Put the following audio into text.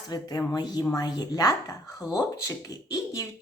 Здравствуйте, мої малята, хлопчики і дівчата.